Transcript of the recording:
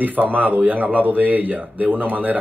Difamado y han hablado de ella de una manera.